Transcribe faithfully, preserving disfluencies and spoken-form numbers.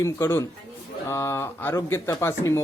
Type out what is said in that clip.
कडून अ, आरोग्य तपासणी.